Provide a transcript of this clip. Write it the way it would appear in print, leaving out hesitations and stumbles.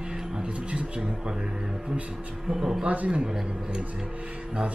계속 지속적인 효과를 볼 수 있죠. 효과가 빠지는 거라기보다 이제.